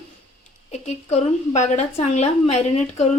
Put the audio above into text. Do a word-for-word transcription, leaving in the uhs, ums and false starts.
एक एक करून बागडा चांगला मॅरिनेट करून.